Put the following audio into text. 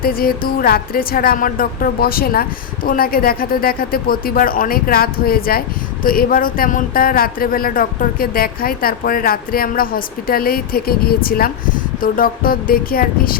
যেহেতু রাত্রে ছাড়া আমার ডক্টর বসে না, তো ওনাকে দেখাতে দেখাতে প্রতিবার অনেক রাত হয়ে যায়। তো এবারও তেমনটা রাত্রেবেলা ডক্টরকে দেখাই, তারপরে রাত্রে আমরা হসপিটালেই থেকে গিয়েছিলাম। তো ডক্টর দেখে আর কি।